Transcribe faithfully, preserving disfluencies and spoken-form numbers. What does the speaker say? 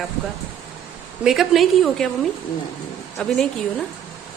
आपका। मेकअप नहीं की हो क्या मम्मी? नहीं। अभी नहीं की हो ना?